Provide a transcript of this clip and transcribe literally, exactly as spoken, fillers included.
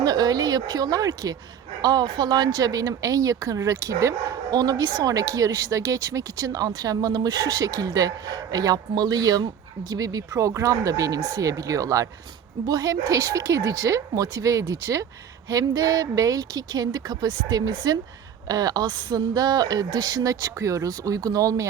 Öyle yapıyorlar ki, aa falanca benim en yakın rakibim, onu bir sonraki yarışta geçmek için antrenmanımı şu şekilde yapmalıyım gibi bir program da benimseyebiliyorlar. Bu hem teşvik edici, motive edici, hem de belki kendi kapasitemizin aslında dışına çıkıyoruz, uygun olmayan